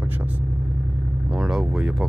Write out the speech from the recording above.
Pas de chasse. Bon, là, vous voyez pas.